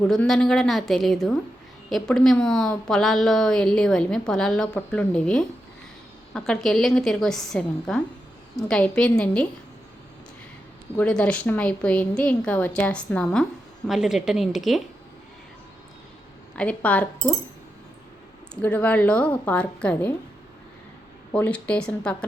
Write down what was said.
గుడి ఉందని కూడా నాకు తెలియదు. ఎప్పుడు మేము పొలాల్లో వెళ్ళేవాళ్ళమి, పొలాల్లో పుట్టలు ఉండేవి. అక్కడికి వెళ్ళి ఇంక తిరిగి వచ్చేసాము. ఇంకా అయిపోయిందండి, గుడి దర్శనం అయిపోయింది. ఇంకా వచ్చేస్తున్నాము మళ్ళీ రిటర్న్ ఇంటికి. అది పార్కు, గుడివాడలో పార్క్ అది, పోలీస్ స్టేషన్ పక్కన.